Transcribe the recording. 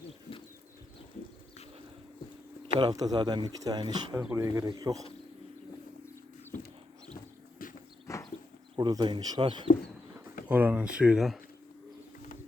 Bu tarafta zaten iki tane iniş var. Buraya gerek yok. Burada da iniş var. Oranın suyu da.